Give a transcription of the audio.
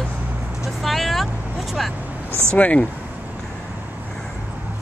The fire? Which one? Swing.